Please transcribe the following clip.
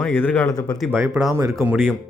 எதிர்காலத்தை பற்றி பயப்படாமல் இருக்க முடியும்.